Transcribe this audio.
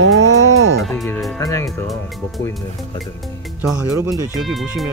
다슬기를 사냥해서 먹고 있는 과정이에요. 자, 여러분들 저기 보시면.